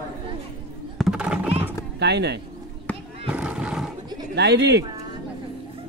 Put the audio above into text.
काय नाही, डायरेक्ट.